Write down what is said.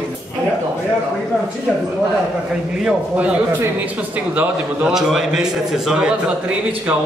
Ja koji imam hiljadu podataka i milion podataka. Pa juče nismo stigli da odemo, Znači, ovaj mesec se zove dolazila Trivićka.